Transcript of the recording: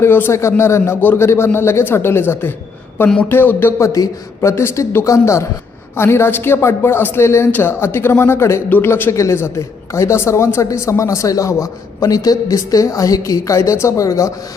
व्यवसाय करणाऱ्यांना, गोरगरिबांना लगेच हटवले जाते, पण मोठे उद्योगपती, प्रतिष्ठित दुकानदार आणि राजकीय पाठबळ असलेल्यांच्या अतिक्रमणाकडे दुर्लक्ष केले जाते. कायदा सर्वांसाठी समान असायला हवा, पण इथे दिसते आहे की कायद्याचा पडदा.